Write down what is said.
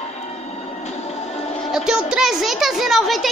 Eu tenho 390.